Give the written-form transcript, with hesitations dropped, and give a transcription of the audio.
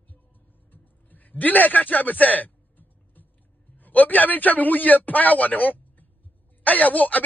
Delay ka kyerɛ me sɛ obi a mentwa me ho yie paa wɔ ne ho ɛyɛ wo.